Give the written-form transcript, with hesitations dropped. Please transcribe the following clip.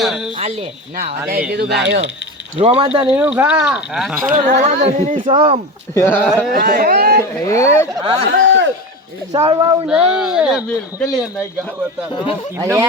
આ લે ના વધારે એટલે તું ગાયો. રોમાધણીનું ખા. ચલો રોમાધણીની સમ. એ સારું નહીં. અરે.